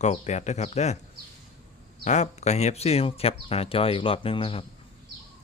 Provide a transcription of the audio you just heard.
98นะครับเด้อ ครับก็ FC แคปหน้าจออีกรอบหนึงนะครับ